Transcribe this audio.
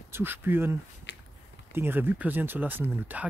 Zu spüren, Dinge Revue passieren zu lassen, wenn du Tage